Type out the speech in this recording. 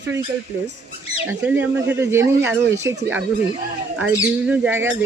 Historical place actually আমরা সেটা জেনেই আরও এসেছি আগ্রহী। আর বিভিন্ন জায়গা।